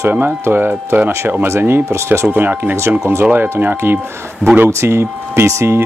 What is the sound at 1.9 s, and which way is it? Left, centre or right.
Speech, right.